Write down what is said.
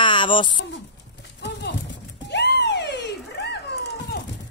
Bravo. Yay, bravo!